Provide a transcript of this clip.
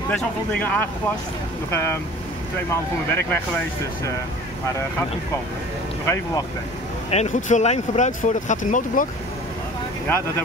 Best wel veel dingen aangepast. Nog 2 maanden voor mijn werk weg geweest, dus, maar gaat goed komen. Nog even wachten. En goed veel lijm gebruikt voor dat gat in het motorblok? Ja, dat